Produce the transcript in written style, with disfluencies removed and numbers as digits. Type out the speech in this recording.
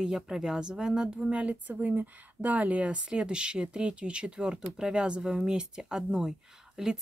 Я провязываю над двумя лицевыми. Далее следующие третью и четвертую провязываю вместе одной лицевой.